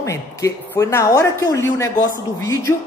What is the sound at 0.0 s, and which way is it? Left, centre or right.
Speech, centre.